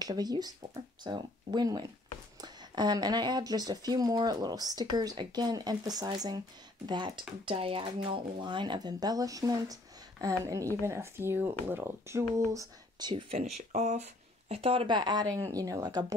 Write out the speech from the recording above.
Of a use for. So win-win. And I add just a few more little stickers, again emphasizing that diagonal line of embellishment, and even a few little jewels to finish it off. I thought about adding, you know, like a